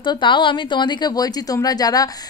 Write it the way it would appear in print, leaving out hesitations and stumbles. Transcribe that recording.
তো তাও আমি তোমাদেরকে বলছি, তোমরা যারা